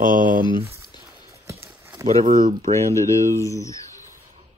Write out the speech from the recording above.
Whatever brand it is.